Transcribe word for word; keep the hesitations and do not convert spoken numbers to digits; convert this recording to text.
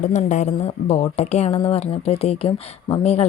ഓടുന്നുണ്ടായിരുന്നു. ബോട്ടൊക്കെയാണെന്ന് പറഞ്ഞപ്പോഴത്തേക്കും mummy.